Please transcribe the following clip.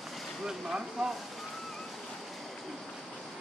Du er meget på.